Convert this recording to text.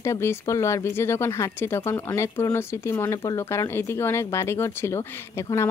একটা ব্রিজ পড়লো, আর ব্রিজে যখন হাঁটছি তখন অনেক পুরনো স্মৃতি মনে পড়লো, কারণ এইদিকে অনেক বাড়িঘর ছিল। এখন।